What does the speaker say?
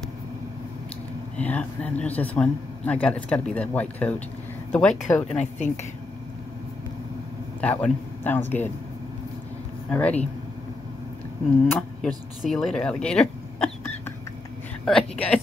Yeah, and then there's this one. I got it's got to be the white coat. The white coat, and I think that one. That one's good. Alrighty. Here's, see you later, alligator. Alright, you guys.